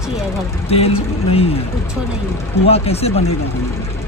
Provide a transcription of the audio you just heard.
है घर। तेल नहीं है, कुछ नहीं। पुआ कैसे बनेगा होली में?